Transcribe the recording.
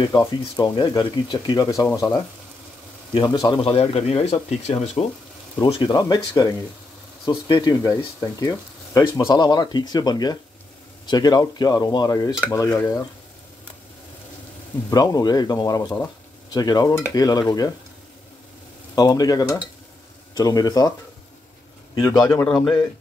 ये काफ़ी स्ट्रॉन्ग है, घर की चक्की का पिसा हुआ मसाला है। ये हमने सारे मसाले ऐड कर दिए गाइस। अब ठीक से हम इसको रोस्ट की तरह मिक्स करेंगे। So stay tuned guys, thank you. Guys मसाला हमारा ठीक से बन गया, check it out, क्या अरोमा आ रहा है गाइस, मज़ा ही आ गया यार। ब्राउन हो गया एकदम हमारा मसाला, check it out, और तेल अलग हो गया। अब हमने क्या करना है, चलो मेरे साथ। ये जो गाजर मटर हमने